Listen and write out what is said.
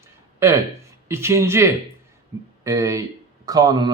Evet, ikinci kanunu.